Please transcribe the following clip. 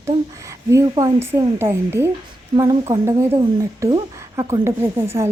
మొత్తం వ్యూ పాయింట్సే ఉంటాయండి. మనం కొండ మీద ఉన్నట్టు ఆ కొండ ప్రదేశాలు.